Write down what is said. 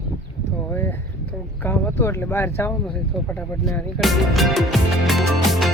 તો હવે થોડુંક કામ હતું એટલે બહાર જવાનું છે, તો ફટાફટ ત્યાં નીકળી.